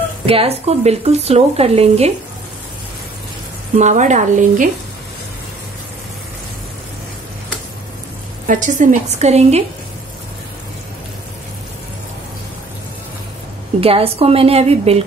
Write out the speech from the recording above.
Gas को बिल्कुल slow कर लेंगे, मावा डाल लेंगे, अच्छे से मिक्स करेंगे। गैस को मैंने अभी बिल्कुल